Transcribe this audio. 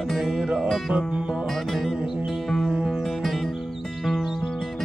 Anai rŏ bưp mơ̆ anai.